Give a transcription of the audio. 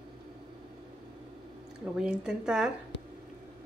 Lo voy a intentar.